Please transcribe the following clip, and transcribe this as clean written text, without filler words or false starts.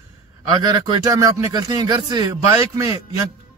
अगर क्वेटा में आप निकलते हैं घर से बाइक में या।